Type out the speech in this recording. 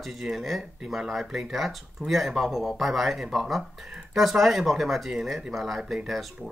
ကြည့်ကြည့်ရင်လည်းဒီမှာ live plain text ဒုတိယ inbox မဟုတ်ပါဘူး Viber ရဲ့ inbox နော်။ Tester ရဲ့ inbox ထဲမှာကြည့်ရင်လည်းဒီမှာ live plain text ပို့။